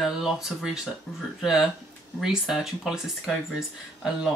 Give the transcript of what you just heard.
A lot of research in polycystic ovaries, a lot.